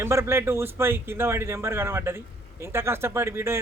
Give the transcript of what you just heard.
Number plate ఊసిపోయి కింద పడి number కనబడ్డది. ఇంత కష్టపడి వీడియో.